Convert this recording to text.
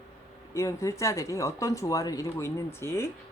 이런 글자들이 어떤 조화를 이루고 있는지.